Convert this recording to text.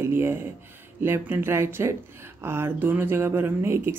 लिया है, left and right side, और दोनों जगह पर हमने एक एक।